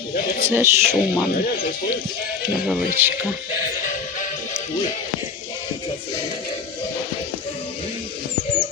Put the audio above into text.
Це Шуман невеличка.